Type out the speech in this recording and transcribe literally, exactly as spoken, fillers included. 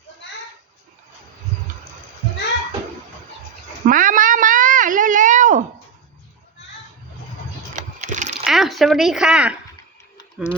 มา มา มา เร็วๆ อ้าว สวัสดีค่ะ